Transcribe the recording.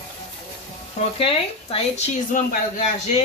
Ok, sa e cheese mwen m pral graje.